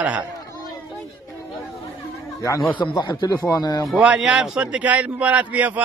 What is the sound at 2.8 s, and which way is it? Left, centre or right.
Speech, left.